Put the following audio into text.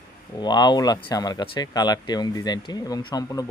Wow লাগছে আমার কাছে কালারটি এবং ডিজাইনটি, এবং সম্পূর্ণ।